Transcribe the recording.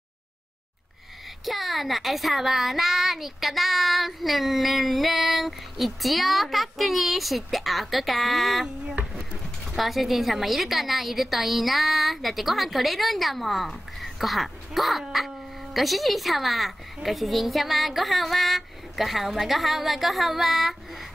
今日の餌は何かな？ぬんぬんぬん。一応確認しておくか。ご主人様いるかな？いるといいな。だってご飯くれるんだもん。ご飯、ご飯、あ、ご主人様、ご主人様、ご飯は、ご飯は、ご飯は、ご飯は。